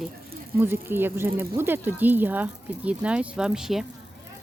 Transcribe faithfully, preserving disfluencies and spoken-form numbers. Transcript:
Музики як вже не буде, тоді я під'єднаюсь вам ще.